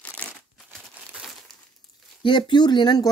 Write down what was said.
ये pure linen.